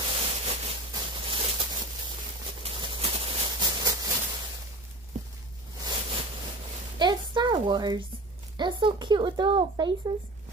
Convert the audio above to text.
It's Star Wars. It's so cute with their little faces.